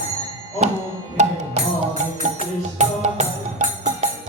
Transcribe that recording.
ও মুখে হরে কৃষ্ণ।